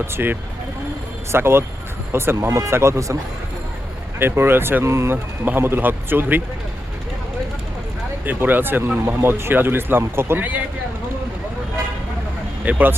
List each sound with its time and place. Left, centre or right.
0.1 s speech: right
4.2 s speech: right
8.2 s speech: right
12.6 s speech: right